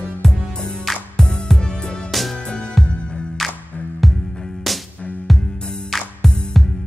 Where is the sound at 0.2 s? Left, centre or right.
Centre.